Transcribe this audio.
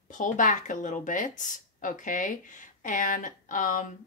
Pull back a little bit, okay? And